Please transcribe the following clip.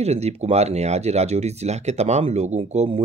रणदीप कुमार ने आज राजौरी जिला के तमाम लोगों को।